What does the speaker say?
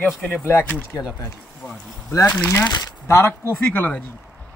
उसके लिए black use किया जाता है जी। वाह जी, ब्लैक नहीं है, dark coffee colour है जी।